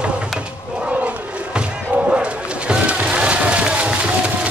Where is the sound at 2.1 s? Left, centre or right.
Right.